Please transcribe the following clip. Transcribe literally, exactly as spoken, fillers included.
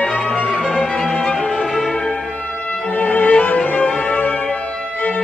(no speech)